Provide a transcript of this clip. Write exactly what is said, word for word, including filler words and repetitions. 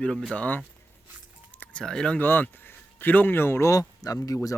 이럽니다. 자, 이런 건 기록용으로 남기고자.